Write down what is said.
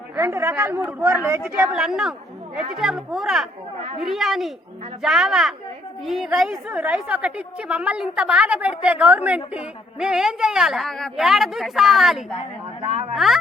రెండు రకాల మూడు కూరలు, వెజిటేబుల్ అన్నం, వెజిటేబుల్ కూర, బిర్యానీ, జావా, ఈ రైస్ ఒకటి ఇచ్చి మమ్మల్ని ఇంత బాధ పెడితే గవర్నమెంట్ మేము ఏం చేయాలి? ఏడ దూకి సావాలి?